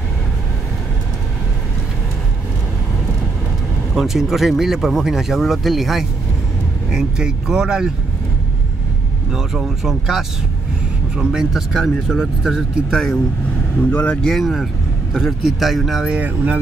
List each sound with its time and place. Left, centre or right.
3.9 s speech: centre
9.3 s speech: centre
12.9 s speech: centre
13.7 s speech: left
14.2 s speech: centre
16.1 s speech: right